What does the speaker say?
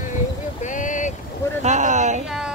We're back with another video.